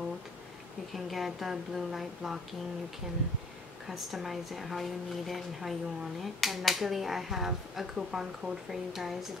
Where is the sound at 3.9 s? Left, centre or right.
Centre.